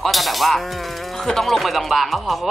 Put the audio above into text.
ก็จะแบบว่าก็คือต้องลงไปบางๆก็พอเพราะ